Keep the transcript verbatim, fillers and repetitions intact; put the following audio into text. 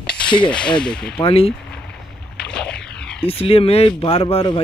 ठीक है। ये देखो पानी, इसलिए मैं बार बार भाई।